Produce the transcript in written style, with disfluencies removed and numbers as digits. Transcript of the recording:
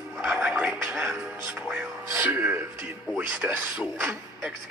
About my great plans for you. Served in oyster sauce.